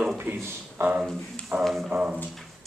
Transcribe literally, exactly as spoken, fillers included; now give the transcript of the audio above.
Little piece on, on, um,